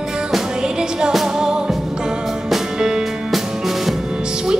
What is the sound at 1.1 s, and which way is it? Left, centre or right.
Music, centre.